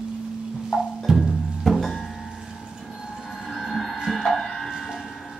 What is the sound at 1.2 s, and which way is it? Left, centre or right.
Music, centre.